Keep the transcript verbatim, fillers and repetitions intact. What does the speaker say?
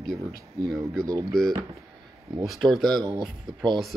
Give her, you know, a good little bit. And we'll start that off the process.